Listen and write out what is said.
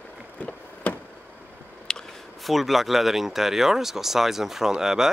Full black leather interior, it's got sides and front airbags.